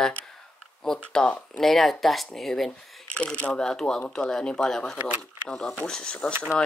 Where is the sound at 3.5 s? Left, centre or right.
Centre.